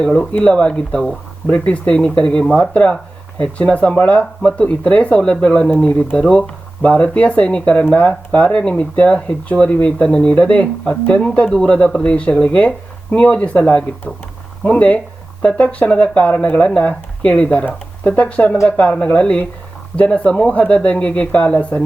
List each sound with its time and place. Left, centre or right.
0.0 s speech: centre